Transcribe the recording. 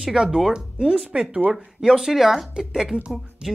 Investigador, inspetor e auxiliar e técnico de